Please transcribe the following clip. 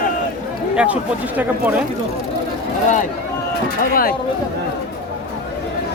125 টাকা পড়ে। ভাই।